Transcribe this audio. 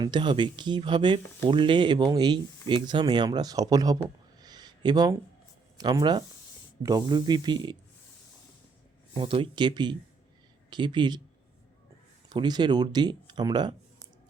জানতে হবে কীভাবে পড়লে এবং এই এক্সামে আমরা সফল হব এবং আমরা ডব্লিউবিপি মতোই কেপির পুলিশের উর্দি আমরা।